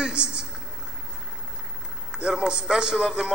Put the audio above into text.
Least. They're the most special of them.